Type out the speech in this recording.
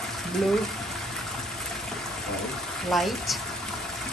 Blue. Light.